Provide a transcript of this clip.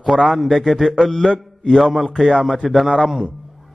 Alquran ndekete ëllëg yowmal qiyaamati dana ràmmu.